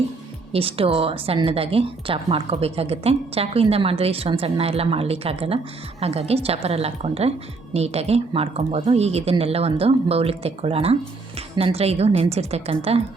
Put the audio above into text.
ಇಷ್ಟು ಸಣ್ಣದಾಗಿ ಚಾಪ್ ಮಾಡ್ಕೋಬೇಕಾಗುತ್ತೆ. ಚಾಕುಯಿಂದ ಮಾಡಿದ್ರೆ ಇಷ್ಟೊಂದು ಸಣ್ಣ ಎಲ್ಲ ಮಾಡಲಿಕ್ಕಾಗಲ್ಲ. ಹಾಗಾಗಿ ಚಾಪರಲ್ಲಿ ಹಾಕ್ಕೊಂಡ್ರೆ ನೀಟಾಗಿ ಮಾಡ್ಕೊಬೋದು. ಈಗ ಇದನ್ನೆಲ್ಲ ಒಂದು ಬೌಲಿಗೆ ತೆಕ್ಕೊಳ್ಳೋಣ. ನಂತರ ಇದು ನೆನೆಸಿರ್ತಕ್ಕಂಥ.